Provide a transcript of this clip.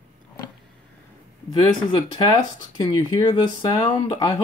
This is a test. Can you hear this sound? I